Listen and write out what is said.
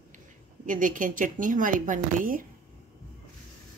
ये देखें चटनी हमारी बन गई है।